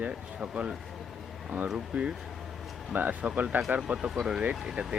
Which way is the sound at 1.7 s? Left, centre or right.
Right.